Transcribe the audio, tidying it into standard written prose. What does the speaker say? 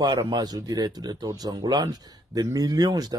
Para mais o direito de todos os angolanos, de milhões de